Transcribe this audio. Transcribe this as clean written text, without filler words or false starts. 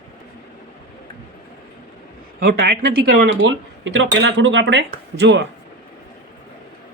હવે ટાઈટ નથી કરવાના બોલ મિત્રો, પહેલાં થોડુંક આપણે જુઓ.